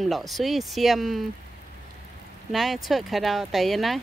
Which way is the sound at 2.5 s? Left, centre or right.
Centre.